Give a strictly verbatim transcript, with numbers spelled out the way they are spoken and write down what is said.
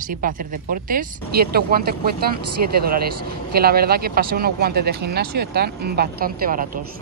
Así para hacer deportes. Y estos guantes cuestan siete dólares, que la verdad que pasé unos guantes de gimnasio están bastante baratos.